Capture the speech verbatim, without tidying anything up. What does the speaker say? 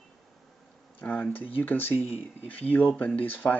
And you can see if you open this file.